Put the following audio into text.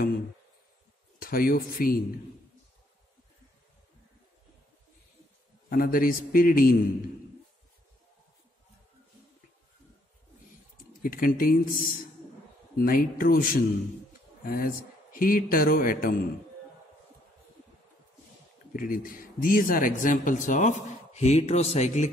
Thiophene. Another is pyridine. It contains nitrogen as heteroatom. Pyridine. These are examples of heterocyclic.